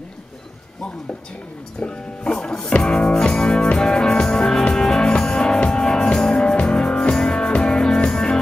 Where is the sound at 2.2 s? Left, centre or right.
Centre.